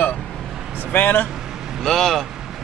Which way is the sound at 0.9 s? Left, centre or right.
Left.